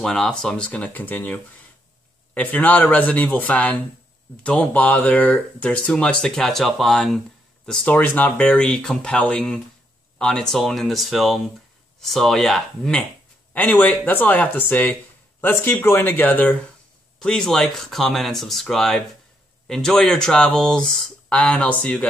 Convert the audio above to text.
Went off, so I'm just going to continue. If you're not a Resident Evil fan, don't bother. There's too much to catch up on. The story's not very compelling on its own in this film. So yeah, meh. Anyway, that's all I have to say. Let's keep growing together. Please like, comment, and subscribe. Enjoy your travels, and I'll see you guys.